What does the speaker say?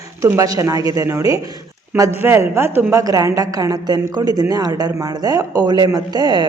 ತುಂಬ ಚೆನ್ನಾಗಿದೆ ನೋಡಿ. ಮದುವೆ ಅಲ್ವಾ, ತುಂಬ ಗ್ರ್ಯಾಂಡಾಗಿ ಕಾಣುತ್ತೆ ಅಂದ್ಕೊಂಡು ಇದನ್ನೇ ಆರ್ಡರ್ ಮಾಡಿದೆ. ಓಲೆ ಮತ್ತು.